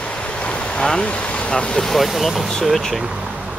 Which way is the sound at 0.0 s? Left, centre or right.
Left.